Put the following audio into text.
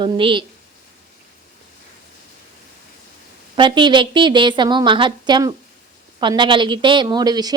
ప్రతి వ్యక్తి దేశము మహత్యం పొందగలిగితే మూడు విషయాలు.